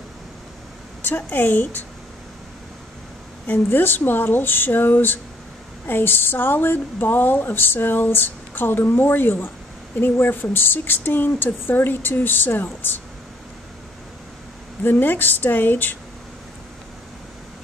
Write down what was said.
to 8, and this model shows a solid ball of cells called a morula, anywhere from 16 to 32 cells. The next stage